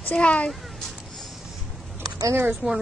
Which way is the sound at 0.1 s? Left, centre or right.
Left.